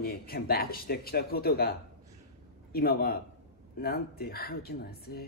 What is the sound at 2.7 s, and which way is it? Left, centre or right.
Speech, left.